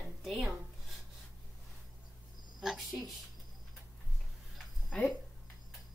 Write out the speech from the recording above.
Damn. Like, sheesh. Right?